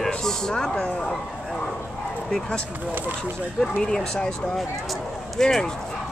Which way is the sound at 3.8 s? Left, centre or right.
Centre.